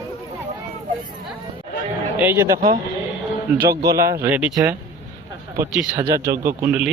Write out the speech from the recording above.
এই যে দেখো, যজ্ঞলা রেডি છે, 25,000 যজ্ঞ কুণ্ডলী।